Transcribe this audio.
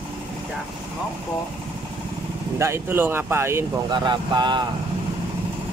Ya, semongko. Enggak, itu lo ngapain, bongkar apa?